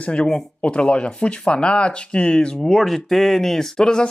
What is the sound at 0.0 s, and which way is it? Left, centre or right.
Speech, left.